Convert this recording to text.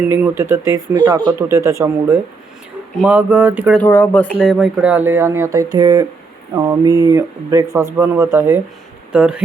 Pending होते, तर तेच मी टाकत होते त्याच्यामुळे. मग तिकडे थोडं बसले, मग इकडे आले आणि आता इथे मी ब्रेकफास्ट बनवत आहे. तर.